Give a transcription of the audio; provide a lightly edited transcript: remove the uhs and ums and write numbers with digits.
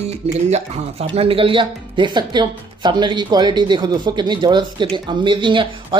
निकल गया, हाँ शार्पनर निकल गया, देख सकते हो शार्पनर की क्वालिटी देखो दोस्तों कितनी ज़बरदस्त, कितनी अमेजिंग है। और